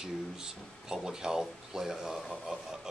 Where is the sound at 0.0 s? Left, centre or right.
Centre.